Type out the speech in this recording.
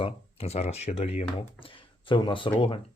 Зараз ще дольємо. Це у нас рогань.